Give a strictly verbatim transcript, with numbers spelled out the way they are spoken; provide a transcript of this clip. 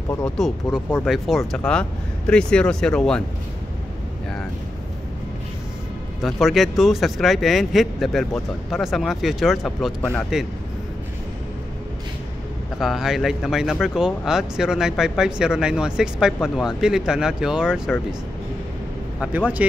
four oh two, puro four by four, tsaka three zero zero one. Yan. Don't forget to subscribe and hit the bell button para sa mga future upload pa natin. Naka-highlight na may number ko at zero nine five five, zero nine one six, five one one. Philip Tan at your service. Happy watching!